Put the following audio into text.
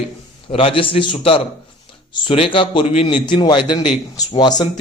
Rajshri Sutar, Surekha Korvi, Nitin Vaydande, Vasanti.